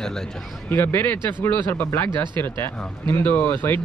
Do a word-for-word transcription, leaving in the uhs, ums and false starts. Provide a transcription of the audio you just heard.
ಎಲ್ಲ H F. ಈಗ ಬೇರೆ ಎಚ್ ಎಫ್ಗಳು ಸ್ವಲ್ಪ ಬ್ಲ್ಯಾಕ್ ಜಾಸ್ತಿ ಇರುತ್ತೆ, ನಿಮ್ಮದು ವೈಟ್.